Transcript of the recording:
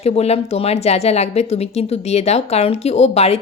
বললাম তোমার যা যা লাগবে তুমি কিন্তু দিয়ে দাও, কারণ কি ও বাড়ি।